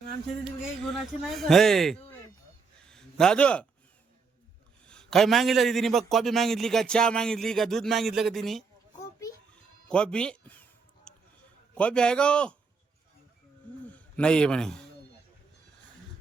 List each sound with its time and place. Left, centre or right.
0.8 s a man's voice: centre
4.9 s a man's voice: centre
9.9 s a sound: centre
11.7 s a man's voice: centre
13.9 s a man's voice: centre